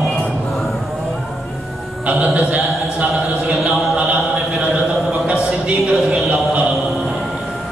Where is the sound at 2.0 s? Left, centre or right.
Right.